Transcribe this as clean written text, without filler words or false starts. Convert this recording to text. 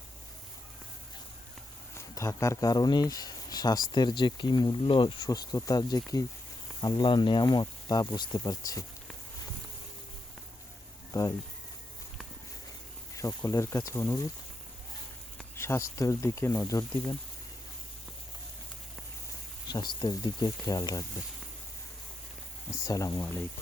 থাকার কারণেই স্বাস্থ্যের যে কি মূল্য, সুস্থতার যে কি আল্লাহর নেয়ামত তা বুঝতে পারছি। তাই সকলের কাছে অনুরোধ, স্বাস্থ্যের দিকে নজর দিবেন, স্বাস্থ্যের দিকে খেয়াল রাখবেন। আসসালামু আলাইকুম।